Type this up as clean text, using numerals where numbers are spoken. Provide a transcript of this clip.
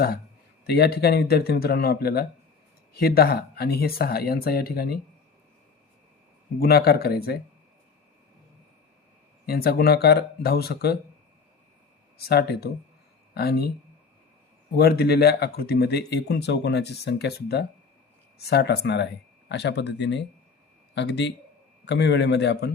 6. तर या ठिकाणी विद्यार्थी मित्रांनो, आपल्याला हे 10 आणि हे 6 यांचा या ठिकाणी गुणाकार करायचा आहे. यांचा गुणाकार 10 सक 60 येतो आणि वर दिलेल्या आकृतीमध्ये एकूण चौकोनाची संख्यासुद्धा 60 असणार आहे. अशा पद्धतीने अगदी कमी वेळेमध्ये आपण.